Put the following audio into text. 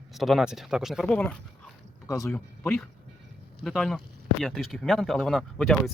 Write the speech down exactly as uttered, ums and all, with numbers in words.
сто дванадцять також не фарбовано. Показую поріг детально. Є трішки вм'ятинка, але вона витягується.